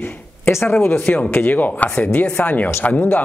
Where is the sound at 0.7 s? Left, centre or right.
Left.